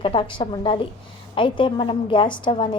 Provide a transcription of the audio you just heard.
కటాక్షం ఉండాలి. అయితే మనం గ్యాస్ స్టవ్ అనేది.